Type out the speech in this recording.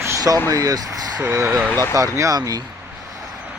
Opuszczony jest latarniami.